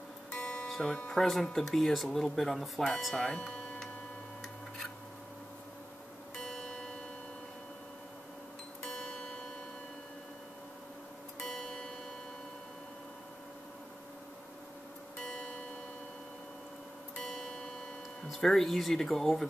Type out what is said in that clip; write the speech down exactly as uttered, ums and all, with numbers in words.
So at present the B is a little bit on the flat side. It's very easy to go over